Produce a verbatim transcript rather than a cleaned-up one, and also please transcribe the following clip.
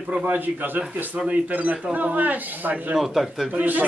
Prowadzi gazetkę, stronę internetową. No właśnie. Także No tak, te to jest.